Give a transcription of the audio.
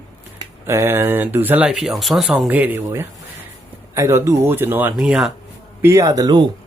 အဲသူဇက်လိုက်ဖြစ်အောင်စွမ်းဆောင်ခဲ့တယ်ပေါ့ဗျာ။အဲ့တော့သူ့ကိုကျွန်တော်ကနေရာပေးရတယ်လို့။